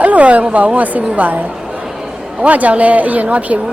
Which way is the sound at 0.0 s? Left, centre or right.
Right.